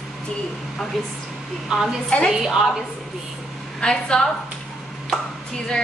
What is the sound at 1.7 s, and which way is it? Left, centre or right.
A woman's voice, centre.